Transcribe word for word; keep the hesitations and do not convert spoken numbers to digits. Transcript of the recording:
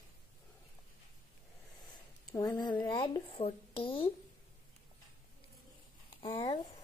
one hundred forty F.